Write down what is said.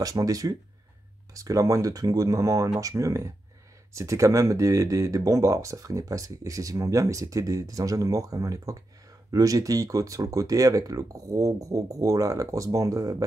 Vachement déçu, parce que la moine de Twingo de maman, elle marche mieux, mais c'était quand même des bombes. Alors ça freinait pas excessivement bien, mais c'était des engins de mort quand même à l'époque. Le GTI sur le côté avec le gros, gros, gros, la grosse bande.